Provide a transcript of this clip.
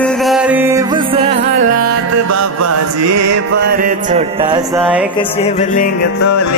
गरीब से हालात बाबा जी, पर छोटा सा एक शिवलिंग तो।